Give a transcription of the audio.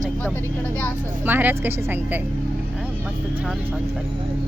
एकदम. महाराज कसे सांगताय? मस्त, छान सांगतात.